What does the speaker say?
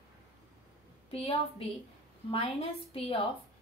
P of B minus P of